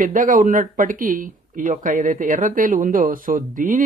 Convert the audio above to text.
పెద్దగా ఉన్నప్పటికీ ఈ యొక్క ఏదైతే ఎర్రతేలు ఉందో సో దీని